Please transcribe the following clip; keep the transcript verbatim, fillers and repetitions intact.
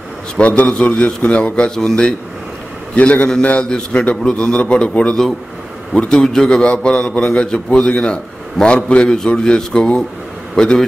స్పర్ధలు చోటు చేసుకునే అవకాశం ఉంది. కీలక నిర్ణయాలు తీసుకునేటప్పుడు తొందరపడకూడదు. వృత్తి ఉద్యోగ వ్యాపారాల పరంగా చెప్పుకోదగిన మార్పులేవి చోటు చేసుకోవు. ప్రతి.